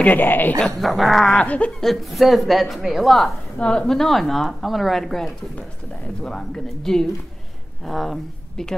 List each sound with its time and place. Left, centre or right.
0.0 s speech: left
0.7 s speech: centre
1.4 s speech: left
1.8 s speech: centre
3.5 s a woman's voice: centre